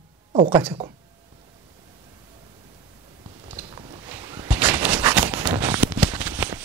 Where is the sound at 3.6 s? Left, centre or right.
Centre.